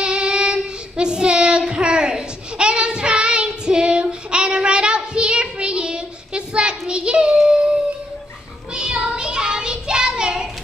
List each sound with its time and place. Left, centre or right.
0.0 s child singing: centre
8.7 s child singing: centre